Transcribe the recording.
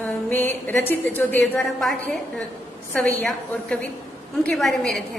में रचित जो देवद्वारा पाठ है, सवैया और कवित, उनके बारे में अध्ययन।